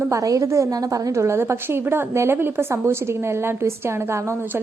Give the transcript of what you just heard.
പറയരുത് എന്നാണ് പറഞ്ഞിട്ടുള്ളത്. പക്ഷേ ഇവിടെ നിലവിലിപ്പോൾ സംഭവിച്ചിരിക്കുന്ന എല്ലാം ട്വിസ്റ്റാണ്. കാരണം എന്ന് വെച്ചാൽ